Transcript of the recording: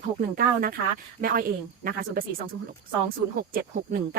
619 นะคะ แม่อ้อยเองนะคะ 0 8 4 2 0 2 0 6 7 6 1